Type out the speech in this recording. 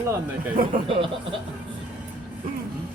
올라간다니까 이거.